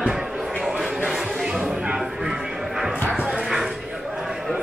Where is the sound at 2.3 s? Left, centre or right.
Centre.